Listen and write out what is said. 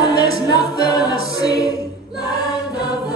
There's nothing to see.